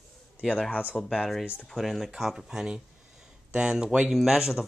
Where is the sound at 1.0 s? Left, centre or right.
Centre.